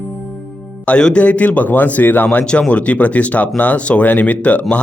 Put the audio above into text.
अयोध्या येथील भगवान श्रीरामांच्या मूर्ती प्रतिष्ठापना सोहळ्यानिमित्त.